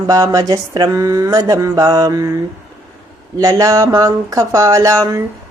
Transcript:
मजस्रं मदम्बां ललामाङ्कफालां।